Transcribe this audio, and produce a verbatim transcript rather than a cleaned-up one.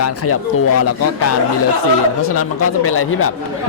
การขยับตัวแล้วก็การมี love scene เพราะฉะนั้นมันก็จะเป็นอะไรที่แบบ